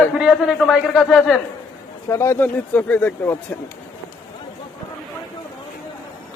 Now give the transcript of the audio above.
ফিরে আছেন, একটু মাইকের কাছে আসেন। সেটাই তো নিজ চোখেই দেখতে পাচ্ছেন।